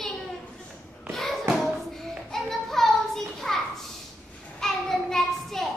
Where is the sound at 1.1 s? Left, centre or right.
Centre.